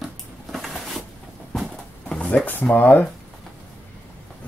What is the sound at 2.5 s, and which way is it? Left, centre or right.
Speech, left.